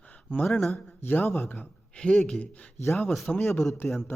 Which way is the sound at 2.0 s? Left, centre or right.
Centre.